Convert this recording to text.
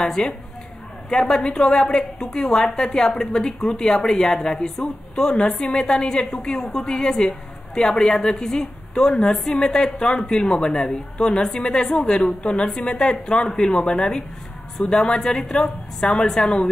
છે. ત્યારબાદ મિત્રો, હવે આપણે ટૂંકી વાર્તાથી આપણે બધી કૃતિ આપણે યાદ રાખીશું. તો નરસિંહ મહેતાની જે ટૂંકી કૃતિ જે છે તે આપણે યાદ રાખીશું. તો નરસિંહ મહેતાએ ત્રણ ફિલ્મો બનાવી. તો નરસિંહ મહેતાએ શું કર્યું? તો નરસિંહ મહેતાએ ત્રણ ફિલ્મો બનાવી: સુદામા ચરિત્ર, શામળશાનું.